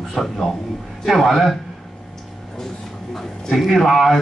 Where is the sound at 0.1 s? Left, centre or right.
Centre.